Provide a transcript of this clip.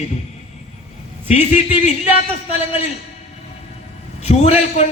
CCTV ഇല്ലാത്ത സ്ഥലങ്ങളിൽ ചൂരൽ കൊണ്ട്.